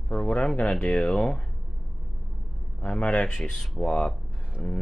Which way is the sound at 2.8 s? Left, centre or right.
Left.